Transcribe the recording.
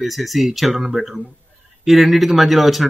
చెప్పేసి children bedroom. ఈ రెండింటికి మధ్యలో వచ్చిన.